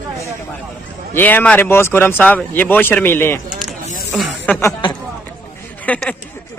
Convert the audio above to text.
ये है हमारे बॉस खुर्रम साहब, ये बहुत शर्मीले हैं।